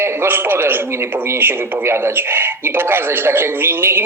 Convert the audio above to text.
Gospodarz gminy powinien się wypowiadać i pokazać, tak jak w innych